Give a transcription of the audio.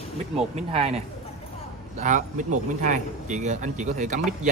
Mic 1, mic 2 này. Đó, mic 1, mic 2. Anh chị có thể cắm mic.